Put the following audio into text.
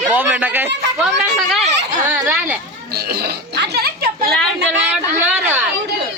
బెండకాయ. రాలే.